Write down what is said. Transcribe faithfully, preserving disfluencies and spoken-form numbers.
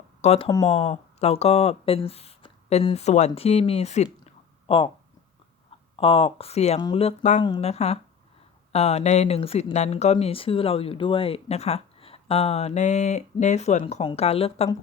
กทม เราก็เป็นเป็นส่วนที่มีสิทธิ์ออก ออกเสียงเลือกตั้งนะคะ ในหนึ่งสิทธิ์นั้นก็มีชื่อเราอยู่ด้วยนะคะ ในในส่วนของการเลือกตั้ง